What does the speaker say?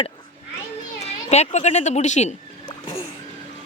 Pack पकड, नाही तर बुडशील.